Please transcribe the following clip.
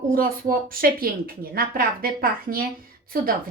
Urosło przepięknie, naprawdę pachnie cudownie.